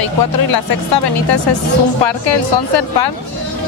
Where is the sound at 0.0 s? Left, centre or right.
Left.